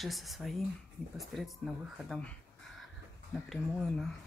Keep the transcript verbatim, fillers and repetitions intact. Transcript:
Со своим непосредственно выходом напрямую на